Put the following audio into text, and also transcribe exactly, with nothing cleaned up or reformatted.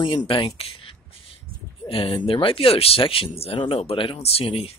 Bank, and there might be other sections, I don't know, but I don't see any.